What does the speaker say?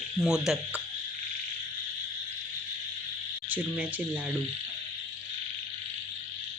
Modak, चुरम्याचे लाडू.